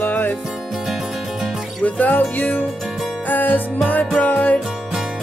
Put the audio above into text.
Life without you as my bride.